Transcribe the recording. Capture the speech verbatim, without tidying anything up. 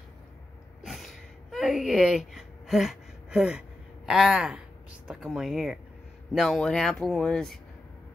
Okay. Ah, stuck in my hair. Now what happened was,